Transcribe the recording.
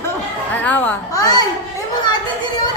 Ay, awa. Ay! Imong ate diri.